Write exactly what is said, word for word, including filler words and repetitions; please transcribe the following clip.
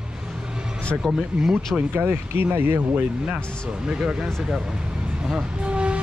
Se come mucho en cada esquina y es buenazo. Me quedo acá en ese carro. Ajá.